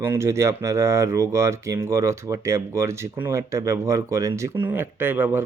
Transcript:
এবং যদি আপনারা রোগার, কেমগর অথবা ট্যাপগর যে কোনো একটা ব্যবহার করেন, যে কোনো একটাই ব্যবহার।